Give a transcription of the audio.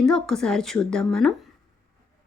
ఒక్కసారి చూద్దాం మనం.